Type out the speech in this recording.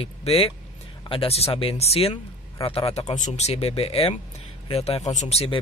B, ada sisa bensin, rata-rata konsumsi BBM, rata konsumsi.